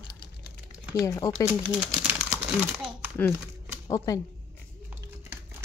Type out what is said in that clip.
Here, open here. Open.